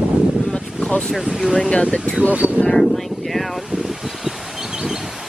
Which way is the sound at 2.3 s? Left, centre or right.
Right.